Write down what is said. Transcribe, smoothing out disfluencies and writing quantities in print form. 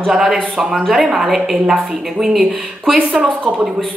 Già da adesso a mangiare male è la fine, quindi questo è lo scopo di questo.